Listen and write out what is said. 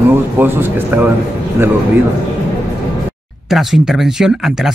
Nuevos pozos que estaban en el olvido. Tras su intervención ante la